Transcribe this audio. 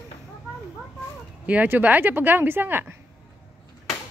Ya coba aja pegang, bisa nggak?